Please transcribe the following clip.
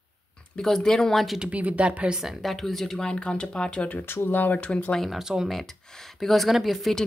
Because they don't want you to be with that person, that who is your divine counterpart or your true love or twin flame or soulmate. Because it's going to be a fate.